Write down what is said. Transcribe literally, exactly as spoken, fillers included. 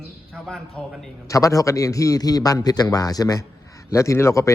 ชาวบ้านทอกันเองครับ ชาวบ้านทอกันเองที่ที่บ้านเพชรจังหวาใช่ไหมแล้วทีนี้เราก็ไป